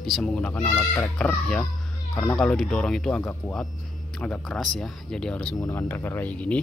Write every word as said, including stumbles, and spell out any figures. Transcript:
Bisa menggunakan alat tracker ya, karena kalau didorong itu agak kuat, agak keras ya. Jadi harus menggunakan tracker kayak gini.